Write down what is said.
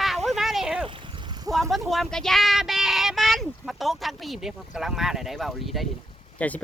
โอ้ย มาเลย ท่วมบ่ท่วมกะอย่าแม่มัน มาตกทางพี้เด้ กำลังมาได้ เว้าอีหลีได้นี่นะ เจ้าสิไ